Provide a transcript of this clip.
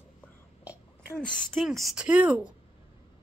Kind of stinks too.